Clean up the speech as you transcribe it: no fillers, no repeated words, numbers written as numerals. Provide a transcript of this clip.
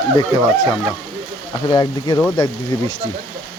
দেখতে পাচ্ছি আমরা। আসলে একদিকে রোদ, একদিকে বৃষ্টি।